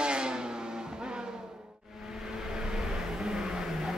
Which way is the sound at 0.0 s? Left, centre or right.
Right.